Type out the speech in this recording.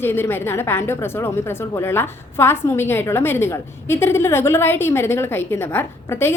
ചെയ്യുന്നൊരു മരുന്നാണ് പാന്റോപ്രസോൾ, ഒമിപ്രസോൾ പോലെയുള്ള ഫാസ്റ്റ് മൂവിംഗ് ആയിട്ടുള്ള മരുന്നുകൾ. ഇത്തരത്തിൽ റെഗുലറായിട്ട് ഈ മരുന്നുകൾ കഴിക്കുന്നവർ പ്രത്യേക